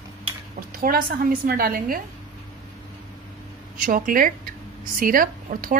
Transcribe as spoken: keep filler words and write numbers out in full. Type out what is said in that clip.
और थोड़ा सा हम इसमें डालेंगे चॉकलेट सिरप और थोड़ा।